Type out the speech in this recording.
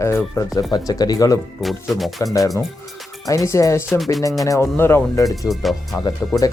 പച്ചക്കറികളും ഫ്രൂട്ട്സും ഒക്കെ ഉണ്ടായിരുന്നു. അതിന് ശേഷം പിന്നെ ഇങ്ങനെ ഒന്ന് റൗണ്ട് അടിച്ചു കേട്ടോ. അകത്ത് കൂടെ.